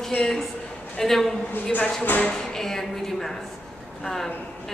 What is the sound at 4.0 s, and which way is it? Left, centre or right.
Speech, centre.